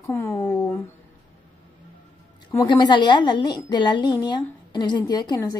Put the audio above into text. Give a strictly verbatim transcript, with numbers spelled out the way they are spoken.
Como, como que me salía de la, de la línea, en el sentido de que no sé.